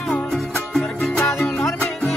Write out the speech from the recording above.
Cerquita de un hormiguero.